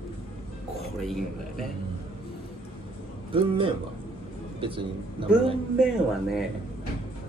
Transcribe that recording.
これいいんだよね。文面は別に何もない。文面はね。